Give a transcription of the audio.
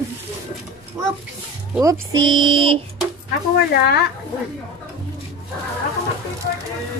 Whoops. Oopsie. Ako wala.